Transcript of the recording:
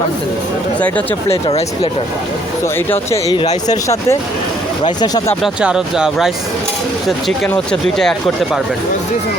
তো এটা হচ্ছে platter, rice platter. তো এটা হচ্ছে এই রাইসের সাথে আপনি হচ্ছে আরও রাইস, চিকেন হচ্ছে দুইটা অ্যাড করতে পারবেন।